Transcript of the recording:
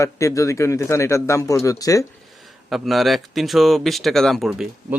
Tape যদি কেউ নিতে চান, এটার দাম পড়বে হচ্ছে আপনার 320 টাকা দাম পড়বে।